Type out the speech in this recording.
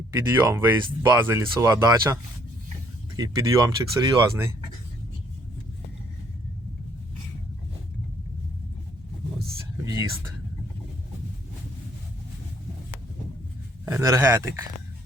Підйом, виїзд бази, лісова дача. Такий підйомчик серйозний. Ось в'їзд. Енергетик.